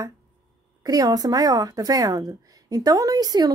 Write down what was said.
criança maior, tá vendo? Então, eu não ensino.